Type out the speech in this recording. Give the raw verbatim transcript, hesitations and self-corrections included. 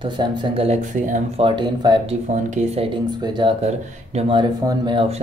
तो Samsung Galaxy M fourteen five G phone की settings पे जाकर जो हमारे फ़ोन में ऑप्शन।